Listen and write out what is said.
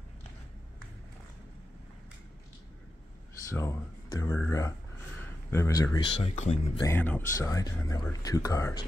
So there was a recycling van outside, and there were two cars.